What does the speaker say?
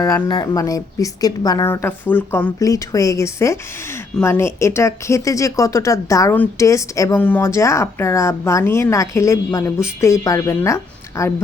রান্না মানে বিস্কিট বানানোটা ফুল কমপ্লিট হয়ে গেছে। মানে এটা খেতে যে কতটা দারুণ টেস্ট এবং মজা, আপনারা বানিয়ে না খেলে মানে বুঝতেই পারবেন না। আর।